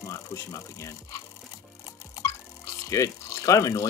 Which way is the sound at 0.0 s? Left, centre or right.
Left.